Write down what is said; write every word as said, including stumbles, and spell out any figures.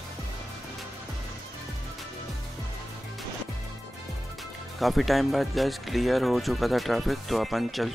काफ़ी टाइम बाद guys clear हो चुका था ट्रैफिक, तो अपन चल।